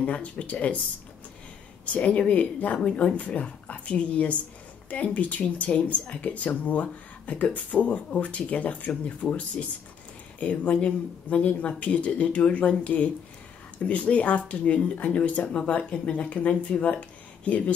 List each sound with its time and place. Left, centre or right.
0.0 s speech: left
1.9 s speech: left